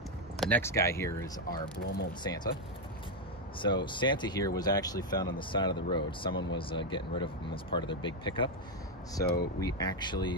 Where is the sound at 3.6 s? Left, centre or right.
Centre.